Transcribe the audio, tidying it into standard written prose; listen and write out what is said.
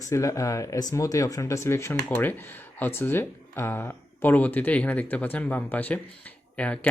Smooth এই অপশনটা selection করে হচ্ছে যে পরবর্তীতে এখানে দেখতে পাচ্ছেন বাম পাশে।